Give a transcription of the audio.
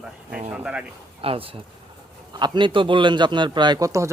সন্ধ্যার আগে। আচ্ছা, আপনি তো বললেন যে আপনার প্রায় কত হাজার।